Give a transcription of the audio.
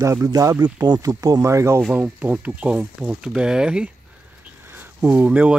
www.pomargalvao.com.br. O meu